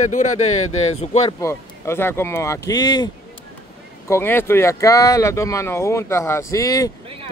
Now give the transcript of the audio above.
Duras de su cuerpo, o sea, como aquí, con esto y acá, las dos manos juntas así.